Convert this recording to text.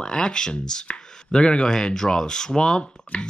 Actions. They're going to go ahead and draw the swamp.